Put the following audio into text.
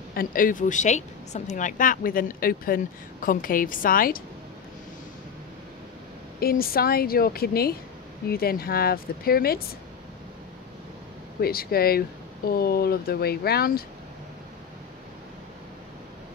An oval shape, something like that, with an open concave side. Inside your kidney, you then have the pyramids, which go all of the way round.